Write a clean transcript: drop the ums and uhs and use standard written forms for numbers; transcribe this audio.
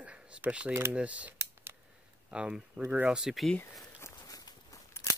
Especially in this Ruger LCP.